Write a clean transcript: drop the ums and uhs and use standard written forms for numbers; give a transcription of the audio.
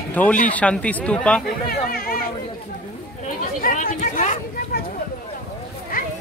Dhauli Shanti Stupa.